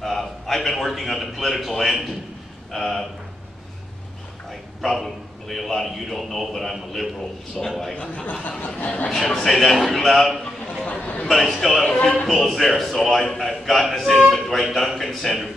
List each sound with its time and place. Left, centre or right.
0.0 s a man's voice: centre
4.5 s a man's voice: centre
8.3 s a sound: left
8.8 s speech: left
9.1 s speech: centre
10.9 s a man's voice: left
11.5 s speech: centre
11.8 s a man's voice: left
12.4 s speech: centre